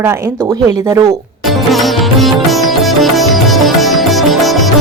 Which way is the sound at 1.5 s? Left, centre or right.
Centre.